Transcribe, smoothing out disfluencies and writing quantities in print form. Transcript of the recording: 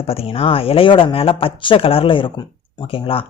பார்த்தீங்கன்னா இலையோட மேலே பச்சை கலரில் இருக்கும். ஓகேங்களா?